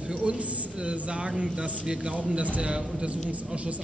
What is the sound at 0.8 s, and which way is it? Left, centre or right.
A man's voice, right.